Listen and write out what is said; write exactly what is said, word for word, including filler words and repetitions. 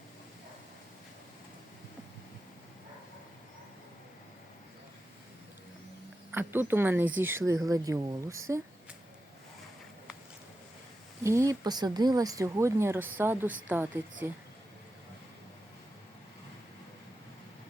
А тут у мене зійшли гладіолуси. І посадила сьогодні розсаду статиці.